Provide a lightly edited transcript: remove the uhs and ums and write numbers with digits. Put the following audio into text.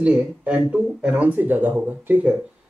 इसलिए N2 N1 से ज़्यादा होगा, ठीक है।